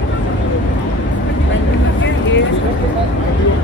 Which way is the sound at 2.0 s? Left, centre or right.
Left.